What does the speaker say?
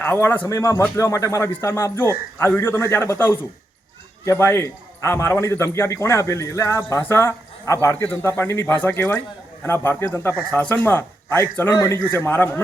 આવવાળા સમયમાં મત લેવા માટે મારા વિસ્તારમાં આપજો. આ વિડીયો તમને ત્યારે બતાવું છું કે ભાઈ, આ મારવાની જે ધમકી આપી કોણે આપેલી. એટલે આ ભાષા, આ ભારતીય જનતા પાર્ટીની ભાષા કહેવાય અને આ ભારતીય જનતા પાર્ટી શાસનમાં આ એક ચલણ બની ગયું છે. મારા.